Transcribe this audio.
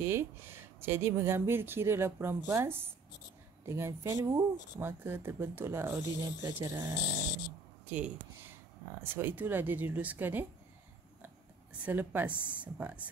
Okey. Jadi mengambil kira laporan Barnes dengan Fan Wu, maka terbentuklah ordinan pelajaran. Okey. Sebab itulah dia diluluskan selepas, nampak?